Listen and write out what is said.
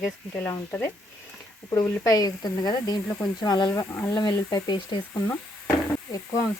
చేసుకుంటే ఇలా ఉంటుంది. ఇప్పుడు ఉల్లిపాయ ఎగుతుంది కదా, దీంట్లో కొంచెం అల్లం వెల్లుల్లిపాయ పేస్ట్ వేసుకుందాం. ఎక్కువ.